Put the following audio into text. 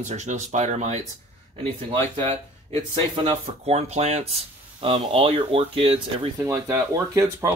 There's no spider mites, anything like that. It's safe enough for corn plants, all your orchids, everything like that. Orchids, probably.